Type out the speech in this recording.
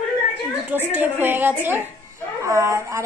দুটো স্টেপ হয়ে গেছে। আর।